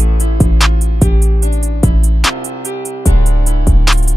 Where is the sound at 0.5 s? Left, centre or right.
Centre.